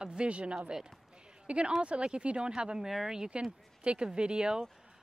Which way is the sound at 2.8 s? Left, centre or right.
Centre.